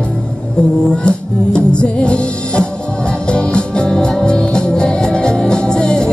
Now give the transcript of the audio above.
Oh, happy day.